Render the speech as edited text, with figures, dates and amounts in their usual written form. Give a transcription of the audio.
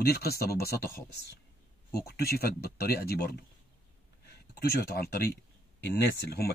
ودي القصة ببساطة خالص. واكتشفت بالطريقة دي برضو، اكتشفت عن طريق الناس اللي هم.